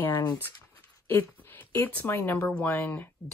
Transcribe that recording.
And it's my number one